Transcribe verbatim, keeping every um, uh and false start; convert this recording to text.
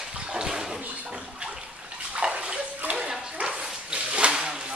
This is really actually.